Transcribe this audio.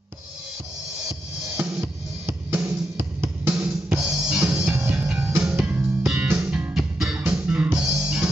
(no speech)